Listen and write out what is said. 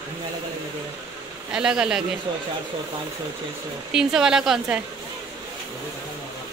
अलग अलग है। 300, 400, 500, 600। 300 वाला कौन सा है?